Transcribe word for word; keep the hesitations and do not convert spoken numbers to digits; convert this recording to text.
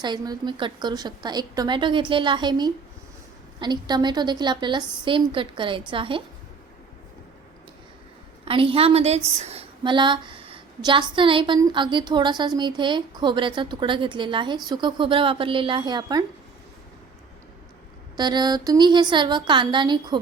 साईजमध्ये तुम्ही कट करू शकता. एक टोमॅटो घेतलेला आहे मी आणि टोमॅटो देखील आपल्याला सेम कट करायचा आहे. आणि ह्यामध्येच मला जास्त नाही पण अगदी थोडासाच मी इथे खोबऱ्याचा तुकडा घेतलेला आहे. सुकं खोबरं वापरलेलं आहे आपण. तर तुम्ही हे सर्व कांदा आणि खोबरं.